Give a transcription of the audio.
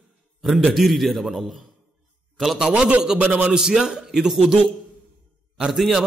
Rendah diri di hadapan Allah. Kalau tawadhu kepada manusia itu khudu. Artinya apa?